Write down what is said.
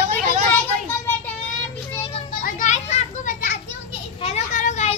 पीछे एक अंकल बैठे हुए हैं, पीछे एक अंकल। और गाइस मैं आपको बताती हूँ कि हेलो करो गाइस।